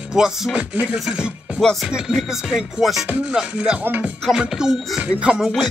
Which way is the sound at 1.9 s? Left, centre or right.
Centre.